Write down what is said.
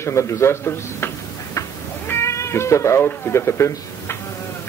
Disasters. If you step out to get a pinch.